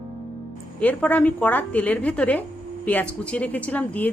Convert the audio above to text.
এরপর আমি কড়ার তেলের ভেতরে পেঁয়াজ কুচিয়ে রেখেছিলাম দিয়ে।